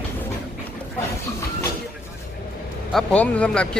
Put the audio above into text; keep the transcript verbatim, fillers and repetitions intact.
ครับผมสำหรับคลิป